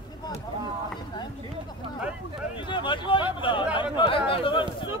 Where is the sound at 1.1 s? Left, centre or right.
Centre.